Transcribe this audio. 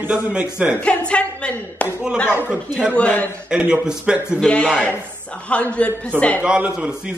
It doesn't make sense. Contentment. It's all about contentment and your perspective in life. Yes, 100%. So regardless of the season.